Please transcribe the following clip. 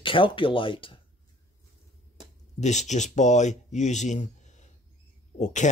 Calculate this just by using or